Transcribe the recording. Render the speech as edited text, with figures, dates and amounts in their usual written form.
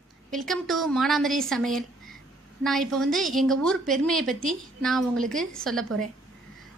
Welcome to Manamadurai சமையல். நான் இப்போ வந்து எங்கள் ஊர் பெருமையை பற்றி நான் உங்களுக்கு சொல்ல போகிறேன்.